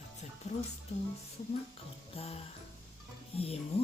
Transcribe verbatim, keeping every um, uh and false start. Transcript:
Це просто смакота. Їмо.